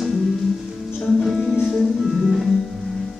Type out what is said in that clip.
穿第四。